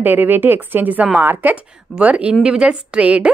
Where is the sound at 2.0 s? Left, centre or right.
Right.